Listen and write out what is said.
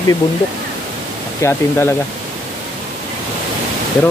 Bundok. Akyatin talaga. Pero